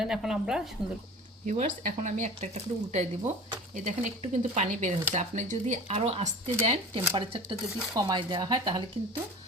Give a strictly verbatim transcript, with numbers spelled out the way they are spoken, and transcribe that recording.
এখন আমরা সুন্দর ভিউয়ার্স, এখন আমি একটা একটা করে উল্টাই দিব। এই দেখেন, একটু কিন্তু পানি বের হচ্ছে। আপনি যদি আরও আস্তে দেন, টেম্পারেচারটা যদি কমায় দেওয়া হয়, তাহলে কিন্তু।